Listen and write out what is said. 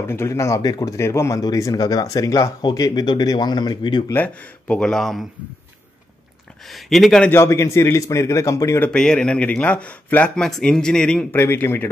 அப்படின்னு சொல்லிட்டு நாங்கள் அப்டேட் கொடுத்துட்டே இருப்போம். அந்த ஒரு ரீசனுக்காக தான், சரிங்களா? Okay, without delay வாங்க நம்ம இன்னைக்கு வீடியோக்குள்ளே போகலாம். இன்னைக்கான job vacancy release பண்ணியிருக்கிற கம்பெனியோட பெயர் என்னன்னு கேட்டிங்கன்னா, Flachmax engineering private limited.